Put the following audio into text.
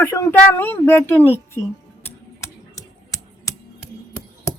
রসুনটা আমি বেটে নিচ্ছি।